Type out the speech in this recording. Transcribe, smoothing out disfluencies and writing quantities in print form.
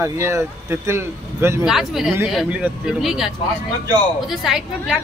ये तेतुल गज में, गाछ में रहते हैं। इमली का पेड़। इमली गाछ में रहते हैं। वो जो साइड में ब्लैक।